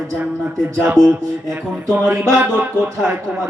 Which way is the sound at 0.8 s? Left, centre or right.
Right.